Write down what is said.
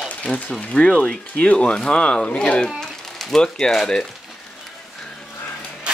That's a really cute one, huh? Let me get a look at it.